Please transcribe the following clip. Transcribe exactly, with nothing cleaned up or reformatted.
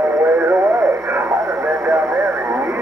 Ways away. I haven't been down there in years.